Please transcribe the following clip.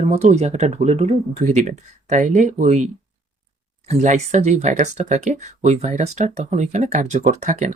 মতো ওই জায়গাটা ঢলে ঢলে ধুয়ে দিবেন। তাইলে ওই লাইসা যেই ভাইরাসটা থাকে ওই ভাইরাসটা তখন ওইখানে কার্যকর থাকে না।